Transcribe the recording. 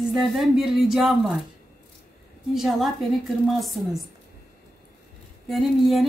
Sizlerden bir ricam var. İnşallah beni kırmazsınız. Benim yeğenim.